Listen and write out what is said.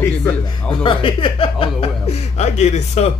I don't know what happened. I get it. So.